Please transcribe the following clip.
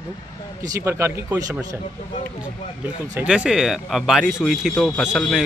किसी प्रकार की कोई समस्या नहीं, बिल्कुल सही। जैसे बारिश हुई थी तो फसल में।